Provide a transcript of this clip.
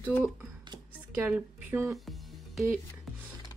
Scalpion et